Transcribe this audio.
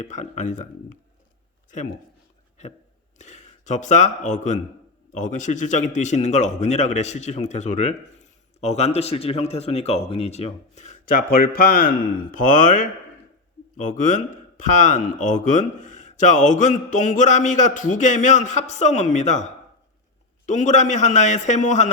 판 아니다. 세모. 접사 어근. 어근 실질적인 뜻이 있는 걸 어근이라 그래. 실질 형태소를. 어간도 실질 형태소니까 어근이지요. 자, 벌판, 벌, 어근, 판, 어근. 자, 어근 동그라미가 두 개면 합성어입니다. 동그라미 하나에 세모 하나.